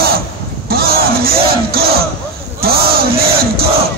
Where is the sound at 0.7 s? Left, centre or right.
Right.